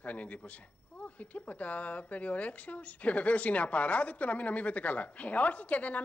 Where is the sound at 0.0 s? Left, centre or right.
Left.